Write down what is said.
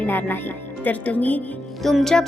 येणार नाही. तर तुम्ही तुमच्या.